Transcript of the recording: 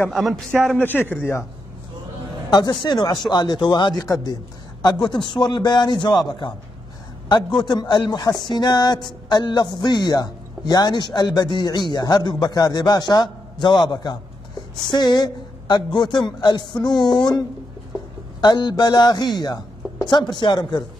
ئەمن پرسیارم لە چێ کردیە؟ ئەوجە سێ نوع سؤال لێتەوە هادی قەدێ. ئەگوتم صور البياني جوابك، ئەگوتم المحسنات اللفظية یانیش البديعية هەردووک بەکاردێ باشە جوابەکە. سێ ئەگوتم الفنون البلاغية. چەند پرسیارم کرد؟